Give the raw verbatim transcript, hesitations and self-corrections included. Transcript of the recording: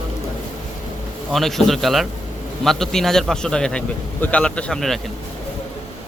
অনেক সুন্দর কালার, মাত্র তিন হাজার পাঁচশো টাকায় থাকবে। ওই কালারটা সামনে রাখেন।